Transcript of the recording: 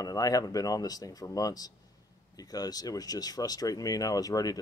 And I haven't been on this thing for months because it was just frustrating me, and I was ready to